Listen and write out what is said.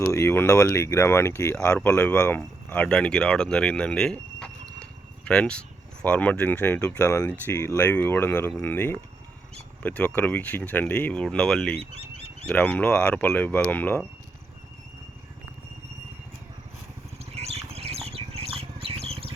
ఈ ఉండవల్లి గ్రామానికి ఆరుపల్ల విభాగం ఆడడానికి రావడం జరిగిందండి. Friends, farmer junction YouTube channel నుంచి లైవ్ ఇవ్వడం జరుగుతుంది. ప్రతి ఒక్కరు వీక్షించండి. ఉండవల్లి గ్రామంలో ఆరుపల్ల విభాగంలో.